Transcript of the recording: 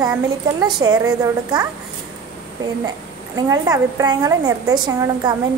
ഫാമിലിക്കെല്ലാം share ചെയ്ത് കൊടുക്കുക. പിന്നെ നിങ്ങളുടെ അഭിപ്രായങ്ങളും നിർദ്ദേശങ്ങളും കമൻറ്റ്.